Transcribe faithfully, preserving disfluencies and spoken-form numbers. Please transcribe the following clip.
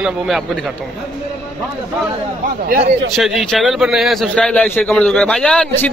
ना, वो मैं आपको दिखाता हूँ। अच्छा जी, चैनल पर नए हैं, subscribe, like, share, comment जरूर करें। भाईजान।